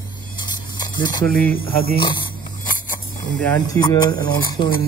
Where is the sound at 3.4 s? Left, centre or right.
Centre.